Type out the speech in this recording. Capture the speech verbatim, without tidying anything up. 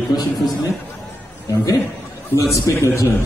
Question for tonight? Okay, let's pick a judge.